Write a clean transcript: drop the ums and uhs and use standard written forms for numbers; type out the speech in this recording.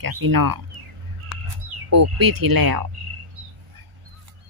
จ้ะพี่น้อง ปลูกปีที่แล้ว